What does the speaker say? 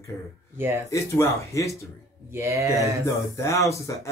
Yes. It's throughout history. Yes. That, you know, thousands of